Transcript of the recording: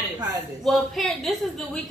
Well, this is the week.